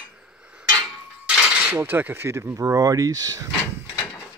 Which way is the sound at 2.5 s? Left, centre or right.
Right.